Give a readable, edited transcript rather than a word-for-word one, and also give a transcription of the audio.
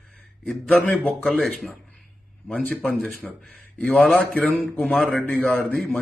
ఇద్దరిని బొక్కల్లో వేసినారు. మంచి పని చేసినారు. ఇవాళ కిరణ్ కుమార్ రెడ్డి గారిది.